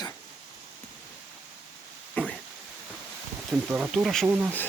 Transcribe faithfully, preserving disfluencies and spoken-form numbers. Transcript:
Ой. Температура що у нас?